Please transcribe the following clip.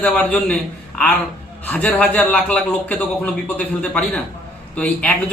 দেওয়ার জন্যে আর হাজার হাজার লাখ লাখ লোককে তো কখনো বিপদে ফেলতে পারি না। তো এই একজন।